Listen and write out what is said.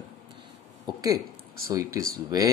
Okay, so it is very